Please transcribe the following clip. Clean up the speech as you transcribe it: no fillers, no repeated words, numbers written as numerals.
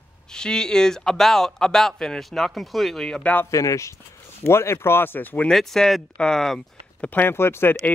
She is about finished, not completely, about finished. What a process. When it said, the PlanFlip said 8